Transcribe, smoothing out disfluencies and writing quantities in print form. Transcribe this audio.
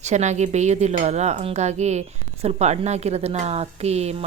ಚೆನ್ನಾಗಿ ಬೇಯೋದಿಲ್ಲವಲ್ಲ, ಹಂಗಾಗಿ ಸ್ವಲ್ಪ ಹಣ್ಣಾಗಿರೋದನ್ನು ಅಕ್ಕಿ.